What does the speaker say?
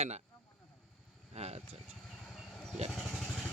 না। হ্যাঁ, আচ্ছা আচ্ছা, যাক।